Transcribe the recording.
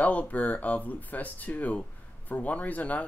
Developer of Lootfest 2, for one reason or